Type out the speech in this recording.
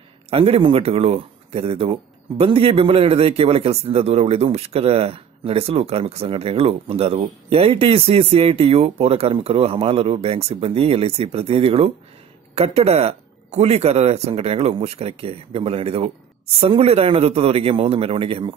ಅಂಗಡಿ ಮುಂಗಟ್ಟುಗಳು ತೆರೆದಿದ್ದವು. ಬಂದ್ಗೆ ಬೆಂಬಲ ನೀಡದೆ ಕೇವಲ ಕೆಲಸದಿಂದ ದೂರ ಉಳಿದು ಮುಷ್ಕರ ನಡೆಸಲು ಕಾರ್ಮಿಕ ಸಂಘಟನೆಗಳು ಮುಂದಾದವು. ಎಐಟಿಸಿ, ಸಿಐಟಿಯು, ಪೌರ ಕಾರ್ಮಿಕರು, ಹಮಾಲರು, ಬ್ಯಾಂಕ್ ಸಿಬ್ಬಂದಿ, ಎಲ್ಐಸಿ ಪ್ರತಿನಿಧಿಗಳು, ಕಟ್ಟಡ ಕೂಲಿಕಾರರ ಸಂಘಟನೆಗಳು ಮುಷ್ಕರಕ್ಕೆ ಬೆಂಬಲ ನೀಡಿದವು. ಸಂಗೊಳ್ಳಿ ರಾಯಣ್ಣ ವೃತ್ತದವರೆಗೆ ಮೌನ ಮೆರವಣಿಗೆ.